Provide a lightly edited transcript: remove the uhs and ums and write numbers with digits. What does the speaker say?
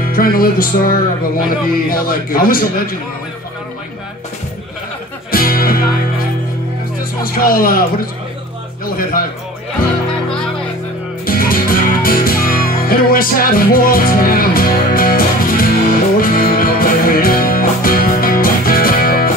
Trying to live the star of a wannabe. All that good I was a legend. This one's called, what is it? Yellowhead Highway. In the west side of Oil Town, North Alberta.